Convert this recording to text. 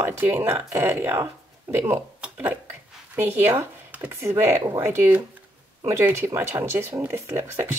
Doing that earlier, a bit more like near here, because this is where I do majority of my challenges from this little section.